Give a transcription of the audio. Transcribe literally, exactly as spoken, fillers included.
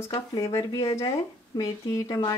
उसका फ्लेवर भी आ जाए। मेथी, टमाटर।